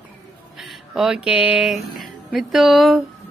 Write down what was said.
Okay Mithu.